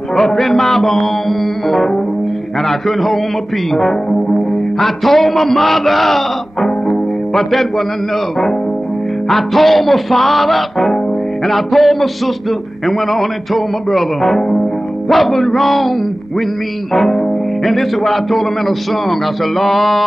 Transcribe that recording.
Up in my bones, and I couldn't hold my pee. I told my mother, but that wasn't enough. I told my father, and I told my sister, and went on and told my brother what was wrong with me. And this is what I told him in a song. I said, Lord.